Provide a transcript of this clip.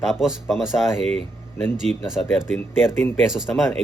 Tapos pamasahe ng jeep nasa 13 pesos naman. Eh,